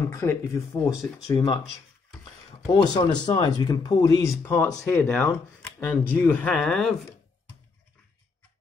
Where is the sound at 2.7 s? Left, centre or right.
Centre.